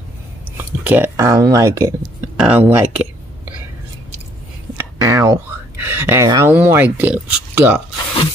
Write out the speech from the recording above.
Okay, I don't like it. I don't like it. Ow. And I don't like it. Stop.